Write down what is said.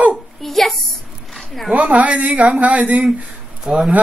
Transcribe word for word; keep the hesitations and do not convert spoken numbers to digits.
Yes! No. Oh, I'm hiding, I'm hiding. I'm hiding.